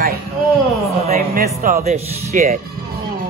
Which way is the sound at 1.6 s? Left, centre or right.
Right.